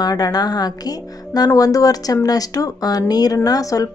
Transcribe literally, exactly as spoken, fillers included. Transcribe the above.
ಡಣ ಹಾಕಿ ನಾನು ಒಂದೂವರೆ ಚಮಚದಷ್ಟು ನೀರನ್ನ ಸ್ವಲ್ಪ.